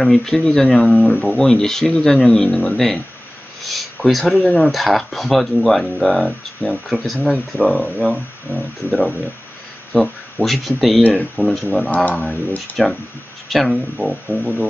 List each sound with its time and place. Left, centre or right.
0.0 s speech: centre
11.9 s speech: left
13.5 s speech: centre